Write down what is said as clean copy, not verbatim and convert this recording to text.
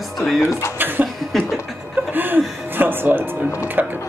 Mysteriös. Das war jetzt irgendwie kacke.